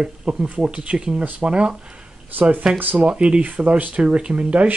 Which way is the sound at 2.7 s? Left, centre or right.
Right.